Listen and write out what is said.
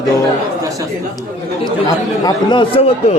तो? आपलं असं होतं.